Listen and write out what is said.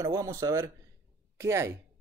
Bueno, vamos a ver qué hay.